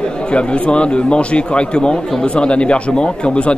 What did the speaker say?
Qui ont besoin de manger correctement, qui ont besoin d'un hébergement, qui ont besoin.